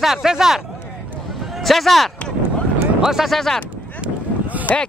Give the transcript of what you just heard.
César, César, César. ¿Dónde está César?